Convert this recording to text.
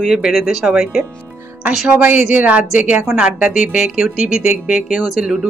ধুয়ে বেড়ে দেয় সবাইকে। আর সবাই এই যে রাত জেগে এখন আড্ডা দিবে, কেউ টিভি দেখবে, কেউ হচ্ছে লুডো।